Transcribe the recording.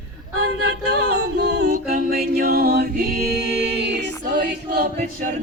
А на тому каменьові стоїть хлопець.